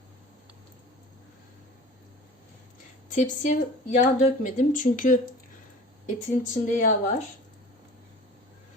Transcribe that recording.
Tepsiye yağ dökmedim çünkü etin içinde yağ var.